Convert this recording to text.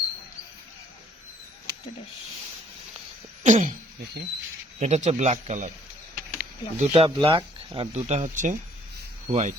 দেখি, এটা হচ্ছে ব্ল্যাক কালার, দুটা ব্ল্যাক আর দুটা হচ্ছে হোয়াইট।